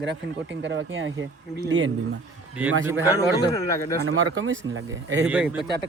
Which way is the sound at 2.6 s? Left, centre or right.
Centre.